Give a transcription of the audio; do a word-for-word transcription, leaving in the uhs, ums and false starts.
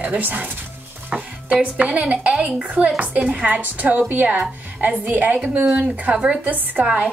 Other side. There's been an egg eclipse in Hatchtopia. As the egg moon covered the sky,